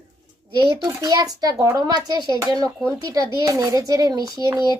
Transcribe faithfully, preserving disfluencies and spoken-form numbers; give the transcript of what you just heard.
যেহেতু পেঁয়াজটা গরম আছে সেই জন্য খুন্তিটা দিয়ে নেড়ে চেড়ে মিশিয়ে নিয়ে।